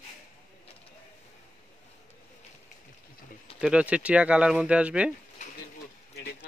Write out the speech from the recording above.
তো এটা হচ্ছে টিয়া কালার মধ্যে আসবে।